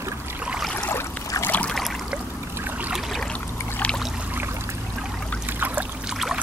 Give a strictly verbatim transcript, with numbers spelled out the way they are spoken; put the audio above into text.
(no speech)